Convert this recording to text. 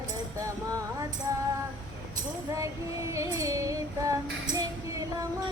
Mata Budhagita Nikhila.